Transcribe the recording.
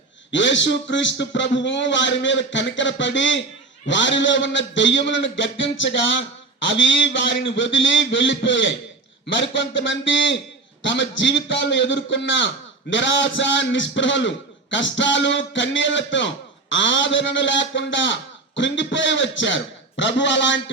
యేసుక్రీస్తు ప్రభువు వారి మీద కనికరపడి వారిలో ఉన్న దెయ్యములను గద్దించగా అవి వారిని వదిలి వెళ్ళిపోయాయి. మరికొంతమంది తమ జీవితాల్లో ఎదుర్కొన్న నిరాశ, నిస్పృహలు, కష్టాలు, కన్నీళ్లతో ఆదరణ లేకుండా కృంగిపోయి వచ్చారు. ప్రభు అలాంటి